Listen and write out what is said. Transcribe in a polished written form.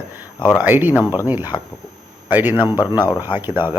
ಅವರ ID ನಂಬರ್ನ ಇಲ್ಲಿ ಹಾಕಬೇಕು. ID ನಂಬರ್ನ ಅವ್ರು ಹಾಕಿದಾಗ.